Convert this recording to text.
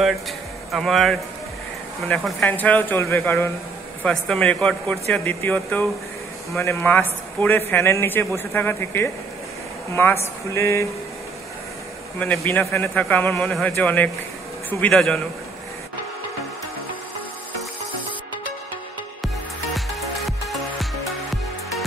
But আমার মানে এখন ফ্যান ছাড়াও চলবে, কারণ ফার্স্ট আমি রেকর্ড করছি, আর দ্বিতীয়ত মানে মাস্ক পরে ফ্যানের নিচে বসে থাকা থেকে মাস্ক খুলে মানে বিনা ফ্যানে থাকা আমার মনে হয় যে অনেক সুবিধাজনক।